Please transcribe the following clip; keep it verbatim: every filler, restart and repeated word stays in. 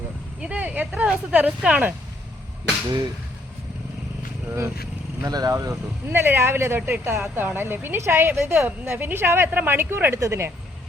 ഇത് എത്ര ദിവസത്തെ റിസ്ക് ആണ്? ഇത് ഇന്നലെ രാവിലെ തൊട്ട്. ഇന്നലെ രാവിലെ തൊട്ട് ഇട്ട അത്തമാണല്ലേ? ഫിനിഷ് ആയി. ഇത് ഫിനിഷ് ആവാൻ എത്ര മണിക്കൂർ എടുത്തതിന്?